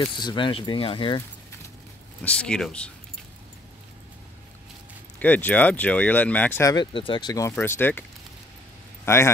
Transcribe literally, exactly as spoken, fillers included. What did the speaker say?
Disadvantage of being out here. Mosquitoes. Good job, Joey. You're letting Max have it? That's actually going for a stick. Hi, honey.